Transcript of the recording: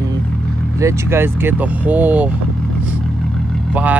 Let you guys get the whole vibe.